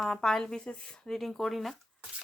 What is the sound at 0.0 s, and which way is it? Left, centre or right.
Speech, centre.